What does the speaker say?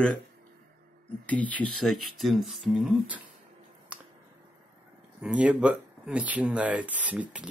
3 часа 14 минут. Небо начинает светлеть.